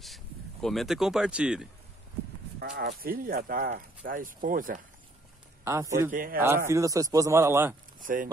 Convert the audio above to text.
Comenta e compartilhe. A filha da esposa. A filha da sua esposa mora lá. Sim.